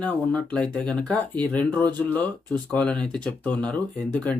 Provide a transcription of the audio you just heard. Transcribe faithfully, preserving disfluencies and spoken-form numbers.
ఉన్నట్లయితే కనుక ఈ రెండు రోజుల్లో చూసుకోవాలని అయితే చెప్తూ ఉన్నారు. ఎందుకంటే.